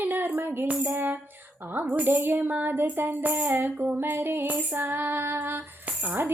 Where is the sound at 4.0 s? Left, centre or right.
Right.